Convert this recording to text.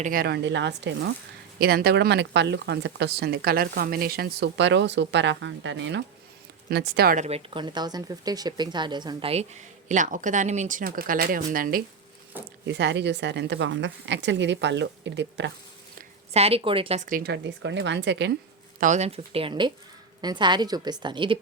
అడిగారు అండి last time. ఇదంతా కూడా మనకి పళ్ళు కాన్సెప్ట్ వస్తుంది. కలర్ కాంబినేషన్ సూపరో సూపర్ ఆహా అంటా నేను. నచ్చితే ఆర్డర్ పెట్టుకోండి. 1050 షిప్పింగ్ ఛార్జెస్ ఉంటాయి. ఇలా ఒకదాన్ని మించిన ఒక కలరే ఉందండి. ఈ శారీ చూసారు ఎంత బాగుందో. యాక్చువల్గా ఇది పళ్ళు, ఇది దిప్రా. శారీ కోడ్ ఇట్లా స్క్రీన్ షాట్ తీసుకోండి. 1 సెకండ్. 1050 అండి. నేను శారీ చూపిస్తాను. ఇది.